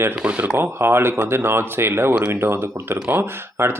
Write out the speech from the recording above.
கொடுத்துருக்கோம். ஹாலுக்கு வந்து நார்த் சைடில் ஒரு விண்டோ வந்து கொடுத்துருக்கோம். அடுத்து.